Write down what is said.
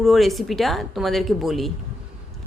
পুরো রেসিপিটা তোমাদেরকে বলি।